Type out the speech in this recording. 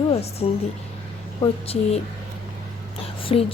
వస్తుంది. వచ్చి ఫ్రిడ్జ్.